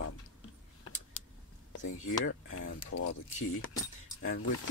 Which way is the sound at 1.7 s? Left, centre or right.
Left.